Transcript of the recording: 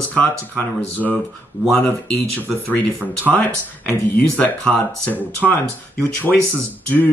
Card to kind of reserve one of each of the three different types. And if you use that card several times, your choices do